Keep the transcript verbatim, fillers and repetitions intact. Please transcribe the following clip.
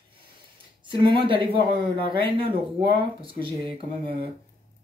C'est le moment d'aller voir euh, la reine, le roi, parce que j'ai quand même... Euh,